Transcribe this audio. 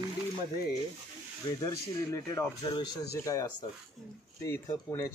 मध्ये वेदरशी related observation जे काय असतात ते इथं पुण्याच्या.